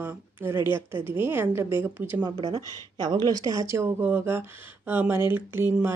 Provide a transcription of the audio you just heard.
Ready ಆಗ್ತಾಯಿದ್ದೀವಿ. ಅಂದರೆ ಬೇಗ ಪೂಜೆ ಮಾಡಿಬಿಡೋಣ. ಯಾವಾಗಲೂ ಅಷ್ಟೇ ಆಚೆ ಹೋಗುವಾಗ ಮನೇಲಿ ಕ್ಲೀನ್ ಮಾಡಿ.